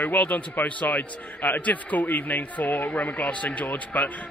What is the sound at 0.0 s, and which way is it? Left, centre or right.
Speech, left.